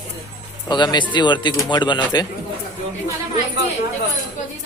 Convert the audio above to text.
बघा, मिस्त्री वरती घुमट बनवते.